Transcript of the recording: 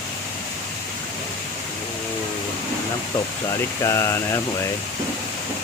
โอ้ น้ำตกสาริกานะครับหวย